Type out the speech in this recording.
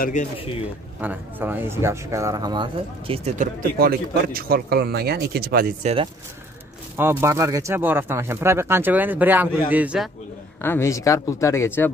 Ishi yo'q. Mana salon eshik обшивка lari hammasi чисто turibdi, полик bor, чехол qilinmagan, ikkinchi pozitsiyada. Hop, barlargacha bor avtomashina. Пробег qancha bo'lgan? 1,5 круг dedingiz. Ha, Magicar pultlarigacha.